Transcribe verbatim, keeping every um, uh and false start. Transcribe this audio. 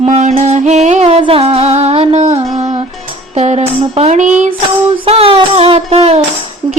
मन हे अजान. तरुणपणी संसारात.